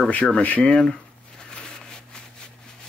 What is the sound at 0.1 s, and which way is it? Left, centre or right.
Speech, left.